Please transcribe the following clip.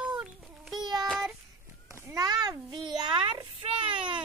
Dear, now we are friends.